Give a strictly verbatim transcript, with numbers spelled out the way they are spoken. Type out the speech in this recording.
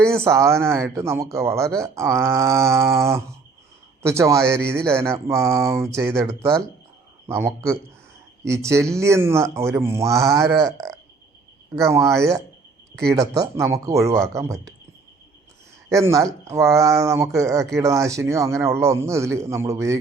സാധനമായിട്ട് നമുക്ക് വളരെ തുച്ഛമായ രീതിയിൽ അതിനെ ചെയ്തെടുത്താൽ നമുക്ക് ഈ ചെല്ലിയെന്ന ഒരു മാരകമായ കീടത്തെ നമുക്ക് ഒഴിവാക്കാൻ പറ്റും. എന്നാൽ നമുക്ക് കീടനാശിനിയോ അങ്ങനെയുള്ള ഒന്നും ഇതിൽ നമ്മൾ ഉപയോഗിക്കും.